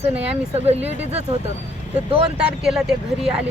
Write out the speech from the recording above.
नाही, आम्ही सगळे लेडीजच होतो. ते 2 तारखेला ते घरी आले.